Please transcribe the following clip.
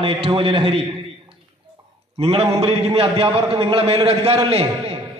ഏറ്റവും വലിയ ലഹരി. നിങ്ങളുടെ മുമ്പിലിരിക്കുന്ന ഈ അധ്യാപകർക്ക് നിങ്ങളെ മേലൊരു അധികാരമല്ലേ?